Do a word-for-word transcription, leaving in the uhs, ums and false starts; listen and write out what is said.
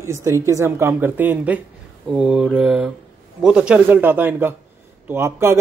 इस तरीके से हम काम करते हैं इन पे और बहुत अच्छा रिजल्ट आता है इनका। तो आपका अगर।